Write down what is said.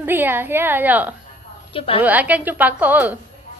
Thì à, thế à rồi. Ừ, à cái chú bà cô.